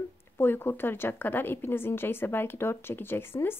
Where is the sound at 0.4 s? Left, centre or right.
Left.